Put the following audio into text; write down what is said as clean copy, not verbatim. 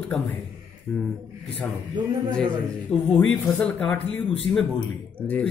कम है किसानों की। तो वही फसल काट ली और उसी में बो ली।